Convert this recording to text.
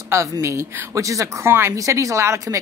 of me, which is a crime. He said he's allowed to commit